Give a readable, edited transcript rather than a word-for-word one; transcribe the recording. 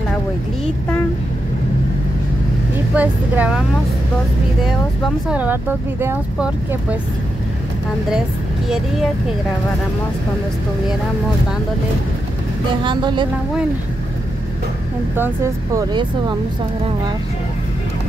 La abuelita. Y pues grabamos dos videos. Vamos a grabar dos videos porque pues Andrés quería que grabáramos cuando estuviéramos dejándole la buena. Entonces por eso vamos a grabar.